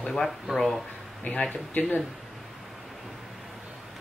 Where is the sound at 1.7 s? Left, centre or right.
Left.